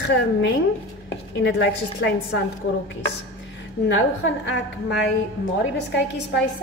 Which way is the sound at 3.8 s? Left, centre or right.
Left.